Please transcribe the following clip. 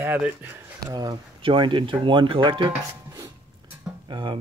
Have it joined into one collector.